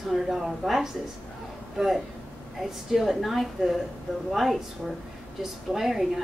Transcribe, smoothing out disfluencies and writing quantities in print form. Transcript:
$100 glasses, but it's still at night the lights were just blaring, and